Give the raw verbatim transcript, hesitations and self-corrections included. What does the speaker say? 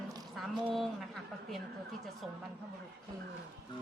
สามโมงนะคะก็เตรียมตัวที่จะส่งบรรพบุรุษคืน